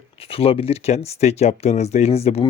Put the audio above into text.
Tutulabilirken stake yaptığınızda elinizde bu